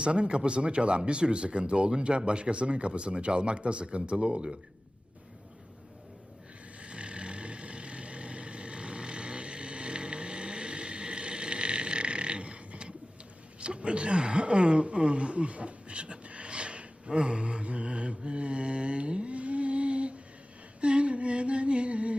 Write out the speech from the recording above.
İnsanın kapısını çalan bir sürü sıkıntı olunca başkasının kapısını çalmak da sıkıntılı oluyor.